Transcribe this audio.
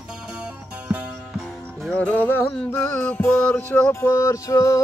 Yaralandı parça parça.